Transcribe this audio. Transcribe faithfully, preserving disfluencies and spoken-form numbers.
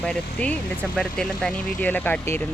செம்பருத்தி, இந்த செம்பருத்தி எல்லாம் தனி வீடியோவில் காட்டியிருந்தேன்.